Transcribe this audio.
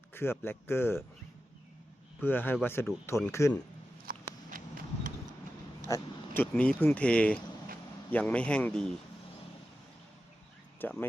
เคลือบแลกเกอร์ เพื่อให้วัสดุทนขึ้น จุดนี้เพิ่งเทยังไม่แห้งดี จะไม่